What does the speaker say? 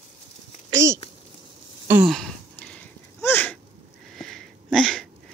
เอ้ย นะ